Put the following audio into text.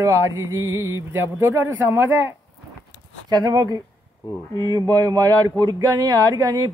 అది ఈ దెబ్బతో ఆడు సమాధే చంద్రబాబుకి. ఈ మరి ఆడి కొడుకు కానీ ఆడి కానీ.